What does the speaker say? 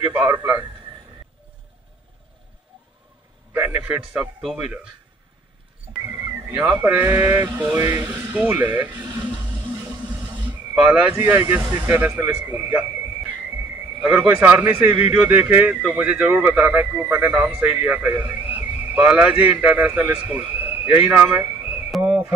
Power plant. Benefits of two wheeler. यहाँ पर है कोई स्कूल है, Balaji I guess international school. या अगर कोई सारनी से वीडियो देखे तो मुझे ज़रूर बताना कि वो मैंने नाम सही लिया था या नहीं। बालाजी इंटरनेशनल स्कूल यही नाम है। तो।